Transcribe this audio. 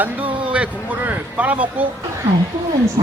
만두의 국물을 빨아먹고.